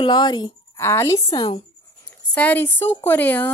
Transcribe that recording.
Glory, A Lição. Série sul-coreana.